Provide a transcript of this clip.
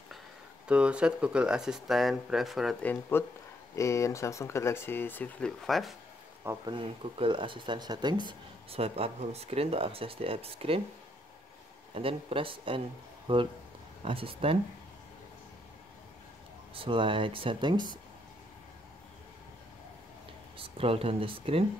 To set Google Assistant preferred input in Samsung Galaxy Z Flip 5, open Google Assistant settings, swipe up home screen to access the app screen, and then press and hold Assistant, select settings, scroll down the screen.